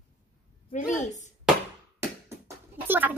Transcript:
Release.